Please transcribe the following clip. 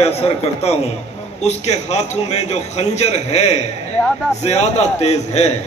असर करता हूँ, उसके हाथों में जो खंजर है ज़्यादा तेज है।